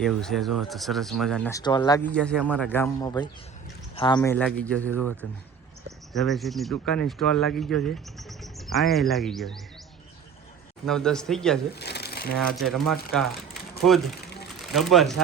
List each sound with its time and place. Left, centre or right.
0.0 s speech: centre
6.1 s speech: centre
10.8 s speech: centre
11.7 s speech: left
12.4 s speech: centre